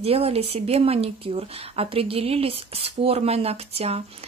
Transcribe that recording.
Сделали себе маникюр, определились с формой ногтя.